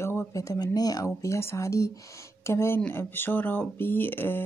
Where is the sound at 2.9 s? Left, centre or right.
Left.